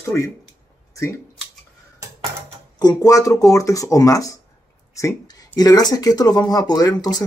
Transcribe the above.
Construir, ¿sí? Con 4 cohortes o más, ¿sí? Y la gracia es que esto lo vamos a poder entonces